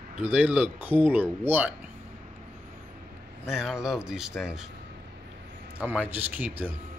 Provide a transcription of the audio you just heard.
Do they look cool or what? Man, I love these things. I might just keep them.